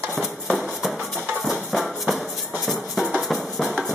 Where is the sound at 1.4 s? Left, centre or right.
Centre.